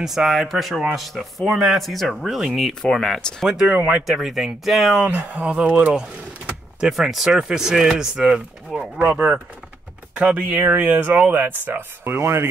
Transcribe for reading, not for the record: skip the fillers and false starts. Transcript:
Inside, pressure washed the floor mats. These are really neat floor mats. Went through and wiped everything down, all the little different surfaces, the little rubber cubby areas, all that stuff. We wanted to